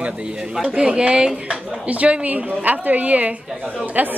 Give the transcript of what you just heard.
Of the year. Okay, gang, just join me after a year. That's